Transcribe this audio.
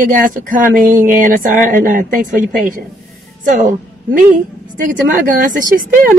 You guys for coming, and sorry, and thanks for your patience. So me sticking to my guns, so she's still